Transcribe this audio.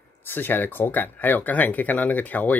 吃起来的口感，还有刚才你可以看到那个调味。